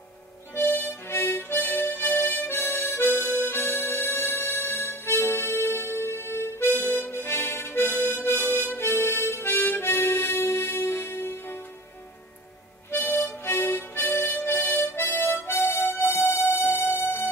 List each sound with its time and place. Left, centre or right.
0.6 s harmonica: left
12.9 s harmonica: left